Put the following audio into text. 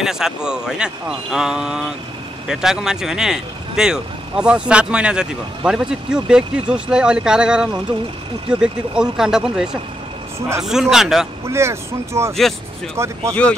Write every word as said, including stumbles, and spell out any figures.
महिना सात भयो होइन, भेटाएको मान्छे भने त्यही हो। अब सात महिना जति भयो। भनेपछि त्यो व्यक्ति जसलाई अहिले कारागारमा हुनुहुन्छ, त्यो व्यक्तिको अरू काण्ड पनि रहेछ, सुनकाण्ड। उसले सुन चोर यो।